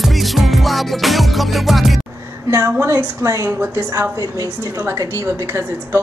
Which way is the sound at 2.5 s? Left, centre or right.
Right.